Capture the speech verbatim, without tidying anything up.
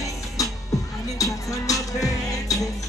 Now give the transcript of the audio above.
And it got on no currency.